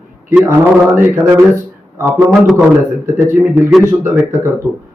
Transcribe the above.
की अनावधानाने एखाद्या वेळेस आपलं मन दुखावले असेल तर त्याची मी दिलगिरी सुद्धा व्यक्त करतो.